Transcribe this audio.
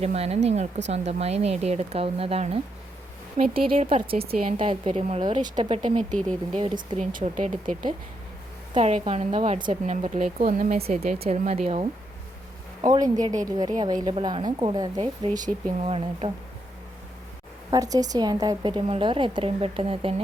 വരുമാനം നിങ്ങൾക്ക് സ്വന്തമായി നേടിയെടുക്കാവുന്നതാണ്. മെറ്റീരിയൽ പർച്ചേസ് ചെയ്യാൻ താല്പര്യമുള്ളവർ ഇഷ്ടപ്പെട്ട മെറ്റീരിയലിന്റെ ഒരു സ്ക്രീൻഷോട്ട് എടുത്തിട്ട് താഴെ കാണുന്ന വാട്സപ്പ് നമ്പറിലേക്ക് ഒന്ന് മെസ്സേജ് അയച്ചാൽ മതിയാവും. All India delivery available ആണ്. കൂടാതെ ഫ്രീ ഷിപ്പിങ്ങുമാണ് കേട്ടോ. പർച്ചേസ് ചെയ്യാൻ താല്പര്യമുള്ളവർ എത്രയും പെട്ടെന്ന് തന്നെ.